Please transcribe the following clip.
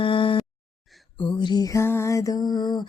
உருகாதோ.